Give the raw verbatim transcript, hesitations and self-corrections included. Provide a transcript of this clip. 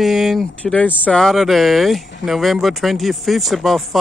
Today's Saturday, November twenty-fifth, about five.